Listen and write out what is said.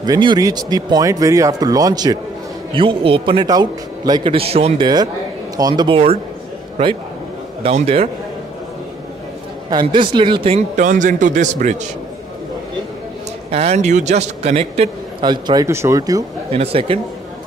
When you reach the point where you have to launch it, you open it out like it is shown there on the board, right? Down there. And this little thing turns into this bridge. And you just connect it. I'll try to show it to you in a second.